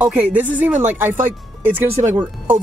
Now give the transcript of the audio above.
Okay, this isn't even like, I feel like it's gonna seem like we're